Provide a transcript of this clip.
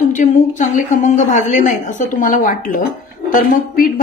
तुमचे मूग चांगले खमंग भाजले नाहीत असं तुम्हाला वाटलं तर मग पीठ.